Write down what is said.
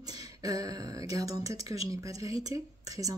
Garde en tête que je n'ai pas de vérité, très